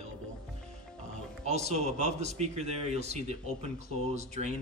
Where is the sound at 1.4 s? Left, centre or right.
Right.